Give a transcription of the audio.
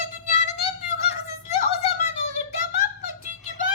Dünyanın en büyük haksızlığı o zaman olur, tamam mı? Çünkü ben